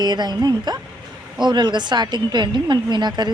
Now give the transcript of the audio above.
ఏదైనా ఇంకా ఓవరాల్గా starting to ending మనకి మీనాకరీ.